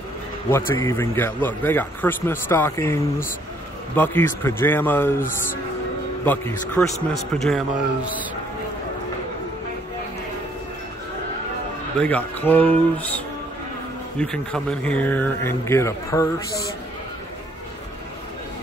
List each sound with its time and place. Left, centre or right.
0.5 s a man's voice: centre
5.2 s speech: left
6.2 s a man's voice: centre
12.0 s a man's voice: centre
14.2 s a man's voice: centre